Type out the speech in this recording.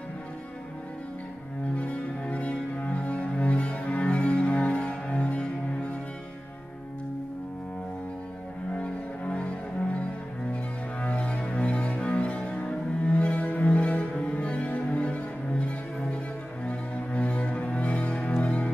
(no speech)